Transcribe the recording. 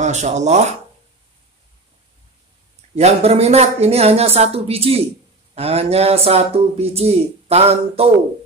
Masya Allah. Yang berminat ini hanya satu biji. Hanya satu biji Tanto.